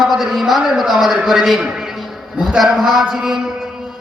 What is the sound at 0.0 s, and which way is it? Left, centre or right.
Speech, centre.